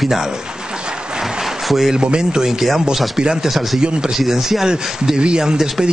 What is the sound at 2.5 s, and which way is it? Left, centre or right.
Speech, centre.